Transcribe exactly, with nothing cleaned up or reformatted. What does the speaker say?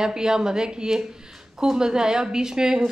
पिया, मज़े किए, खूब मज़ा आया। बीच में।